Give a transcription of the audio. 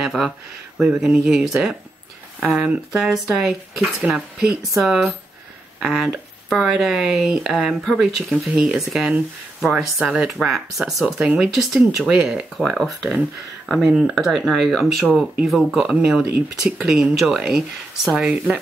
Whenever we were going to use it. Thursday, kids are going to have pizza, and Friday, probably chicken fajitas again, rice salad, wraps, that sort of thing. We just enjoy it quite often. I mean, I don't know, I'm sure you've all got a meal that you particularly enjoy, so let